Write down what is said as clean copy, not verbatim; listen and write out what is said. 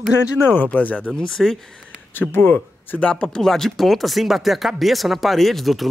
Grande não, rapaziada. Eu não sei, tipo, se dá pra pular de ponta sem bater a cabeça na parede do outro